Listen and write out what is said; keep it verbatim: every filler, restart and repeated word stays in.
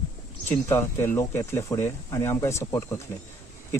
चिंता ते लोक येतले फुडें आनी आमकांय सपोर्ट करतले.